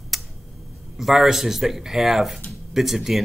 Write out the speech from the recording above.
Viruses that have bits of DNA.